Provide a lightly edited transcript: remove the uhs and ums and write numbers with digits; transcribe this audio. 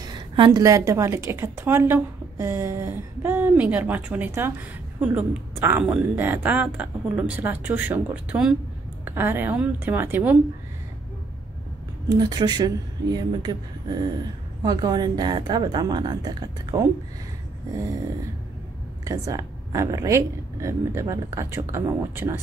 አንድ ላይ አደባልቄ ከተዋለሁ። በሚገርማችሁ ሁኔታ ሁሉም ጣዕሙን እንዳያጣ፣ ሁሉም ስላችሁ ሽንኩርቱም፣ ቃሪያውም፣ ቲማቲሙም nutrition የምግብ ዋጋውን እንዳያጣ በጣም አላንተከትከውም። ከዛ አብሬ የምደባልቃቸው ቅመሞችን።